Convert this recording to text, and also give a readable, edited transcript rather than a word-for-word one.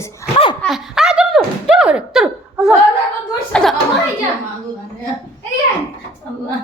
আ, আ, ধরো, ধরো, ধরো, ধরো, আল্লাহ। আল্লাহ।